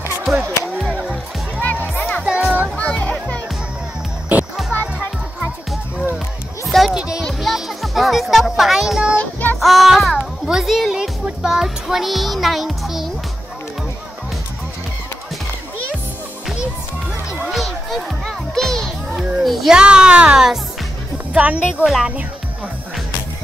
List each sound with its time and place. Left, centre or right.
0.2 s music: centre
1.6 s music: left
2.2 s music: centre
2.8 s music: centre
4.3 s music: right
5.4 s music: centre
9.1 s child singing: left
9.6 s music: centre
17.5 s music: centre
19.7 s speech: centre